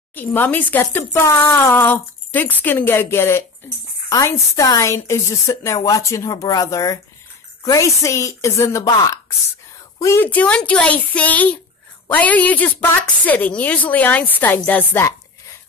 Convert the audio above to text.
Mommy's got the ball. Duke's gonna go get it. Einstein is just sitting there watching her brother. Gracie is in the box. What are you doing, Gracie? Why are you just box sitting? Usually Einstein does that.